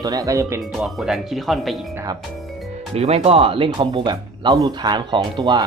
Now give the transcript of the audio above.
ตัวนี้ก็จะเป็นตัวกดดัน critical ไปอีกนะครับ หรือไม่ก็เล่น combo แบบเราหลุดฐานของตัว